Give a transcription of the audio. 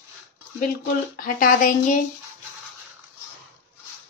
बिल्कुल हटा देंगे।